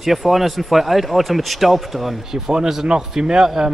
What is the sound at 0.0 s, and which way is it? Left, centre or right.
Speech, centre.